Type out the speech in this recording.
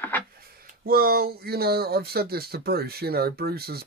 Well, you know, I've said this to Bruce, you know, Bruce has